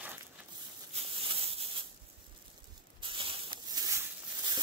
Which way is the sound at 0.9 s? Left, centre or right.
Right.